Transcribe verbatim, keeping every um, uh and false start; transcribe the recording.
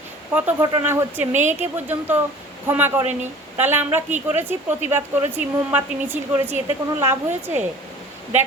কত ঘটনা হচ্ছে, মেয়েকে পর্যন্ত ক্ষমা করেনি। তাহলে আমরা কি করেছি? প্রতিবাদ করেছি, মোমবাতি মিছিল করেছি, এতে কোনো লাভ হয়েছে? দেখ।